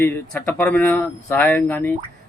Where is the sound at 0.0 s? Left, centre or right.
Centre.